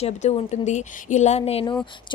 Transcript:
చెబుతూ ఉంటుంది. ఇలా నేను.